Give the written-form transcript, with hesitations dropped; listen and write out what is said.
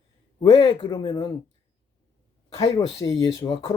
왜 그러면은 카이로스의 예수와